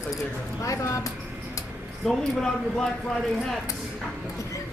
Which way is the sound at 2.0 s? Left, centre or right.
Centre.